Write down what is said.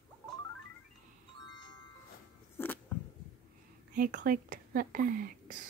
I clicked the X.